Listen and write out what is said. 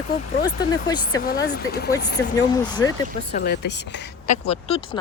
Якого просто не хочеться вилазити і хочеться в ньому жити, поселитись. Так от, тут в